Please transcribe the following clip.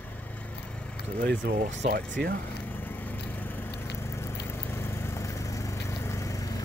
So these are all sites here.